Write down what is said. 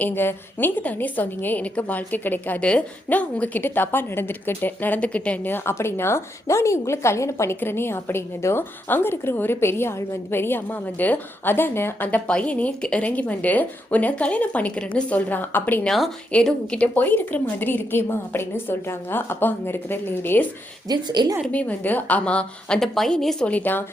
எங்க நீங்கள் தானே சொன்னீங்க எனக்கு வாழ்க்கை கிடைக்காது, நான் உங்ககிட்ட தப்பாக நடந்துக்கிட்டேன்னு, அப்படின்னா நானே உங்களை கல்யாணம் பண்ணிக்கிறேனே அப்படின்னதும் அங்கே இருக்கிற ஒரு பெரிய ஆள் வந்து, பெரிய அம்மா வந்து, அதானே அந்த பையனே இறங்கி வந்து உன்னை கல்யாணம் பண்ணிக்கிறேன்னு சொல்கிறான், அப்படின்னா ஏதோ உங்ககிட்ட போயிருக்கிற மாதிரி இருக்கேம்மா அப்படின்னு சொல்கிறாங்க. அப்போ அங்கே இருக்கிற லேடிஸ் ஜென்ட்ஸ் எல்லாருமே வந்து, ஆமாம் அந்த பையனே சொல்லிட்டான்.